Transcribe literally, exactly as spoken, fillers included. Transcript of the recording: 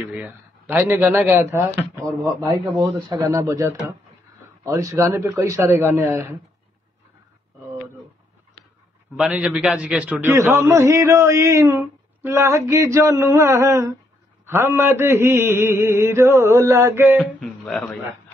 भैया। भाई ने गाना गाया था और भाई का बहुत अच्छा गाना बजा था और इस गाने पे कई सारे गाने आए हैं। और बनी जब विकास जी के स्टूडियो कि हम हीरोइन लागी जनुआ हमर हीरो लागे। वाह भैया।